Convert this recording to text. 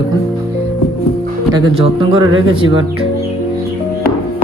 দেখুন, এটাকে যত্ন করে রেখেছি, বাট।